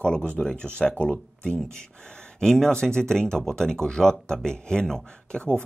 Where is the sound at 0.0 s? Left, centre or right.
Left.